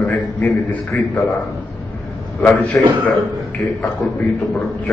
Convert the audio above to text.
Viene descritta la vicenda che ha colpito.